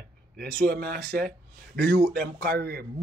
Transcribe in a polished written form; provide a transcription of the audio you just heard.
Yuh see wah mi a seh? Di youth dem career